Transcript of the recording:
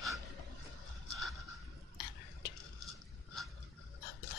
Energy.